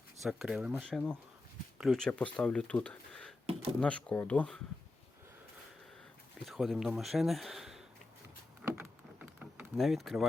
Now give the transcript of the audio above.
Закрили машину. Ключ я поставлю тут на шкоду. Підходимо до машини. Не відкриваємо.